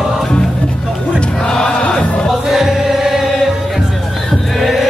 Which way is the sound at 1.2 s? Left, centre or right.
Left.